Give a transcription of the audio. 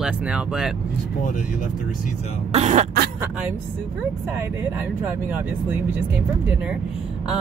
Less now, but you spoiled it. You left the receipts out. I'm super excited. I'm driving, obviously. We just came from dinner.